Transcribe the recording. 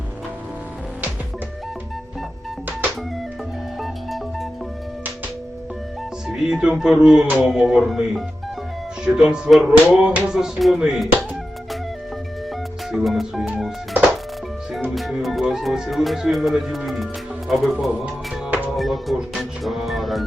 Світом Перуновим огорни, щитом Сварога заслони. Силами своїми осіни, силами своїми благослови, силами своїми наділи, аби палала кожна чара.